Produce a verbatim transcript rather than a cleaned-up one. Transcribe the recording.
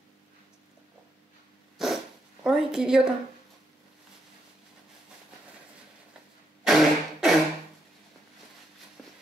Ay, qué idiota.